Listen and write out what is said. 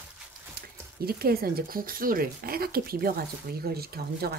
이렇게 해서 이제 국수를 빨갛게 비벼가지고 이걸 이렇게 얹어가지고.